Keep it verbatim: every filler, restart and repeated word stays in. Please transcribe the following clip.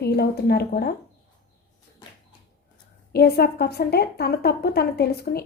Feel అవుతున్నారు కూడా. Ace of cups అంటే తన తప్పు తను తెలుసుకుని.